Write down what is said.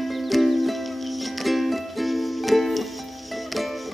(no speech)